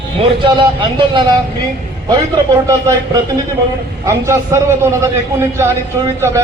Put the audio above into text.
मोर्चाला, आंदोलनाला मी पवित्र पोर्टलचा एक प्रतिनिधी म्हणून आमच्या सर्व 2019च्या आणि 24च्या.